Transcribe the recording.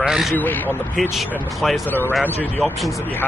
Around you on the pitch and the players that are around you, the options that you have.